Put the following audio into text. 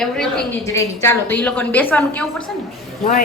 Everything is ready. ચાલો, તો એ લોકોને બેસવાનું કેવું પડશે ને?